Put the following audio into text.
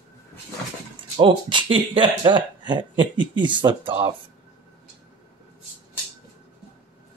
Oh, gee. He slipped off.